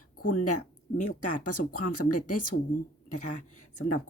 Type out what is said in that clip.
คุณเนี่ยมีโอกาสประสบความสำเร็จได้สูงนะคะสำหรับ